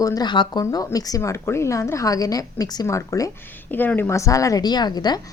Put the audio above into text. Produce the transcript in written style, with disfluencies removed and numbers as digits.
ಅಂದರೆ ಹಾಕ್ಕೊಂಡು ಮಿಕ್ಸಿ ಮಾಡ್ಕೊಳ್ಳಿ, ಇಲ್ಲಾಂದರೆ ಹಾಗೇ ಮಿಕ್ಸಿ ಮಾಡ್ಕೊಳ್ಳಿ. ಈಗ ನೋಡಿ, ಮಸಾಲ ರೆಡಿ ಆಗಿದೆ.